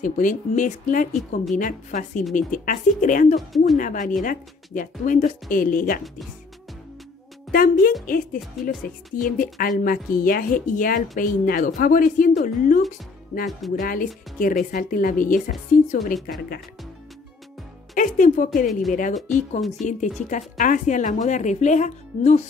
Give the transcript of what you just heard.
Se pueden mezclar y combinar fácilmente, así creando una variedad de atuendos elegantes. También este estilo se extiende al maquillaje y al peinado, favoreciendo looks naturales que resalten la belleza sin sobrecargar. Este enfoque deliberado y consciente, chicas, hacia la moda refleja no